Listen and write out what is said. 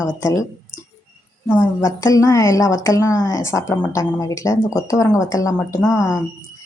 வத்தல். நம்ம வத்தல்னால் எல்லா வத்தல்லாம் சாப்பிட மாட்டாங்க நம்ம வீட்டில். இந்த கொத்தவரங்காய் வத்தல்னால் மட்டும்தான்.